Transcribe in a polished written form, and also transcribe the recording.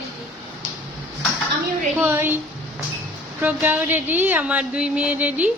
আমিও রেডি। কই প্রজ্ঞাও রেডি, আমার দুই মেয়ে রেডি।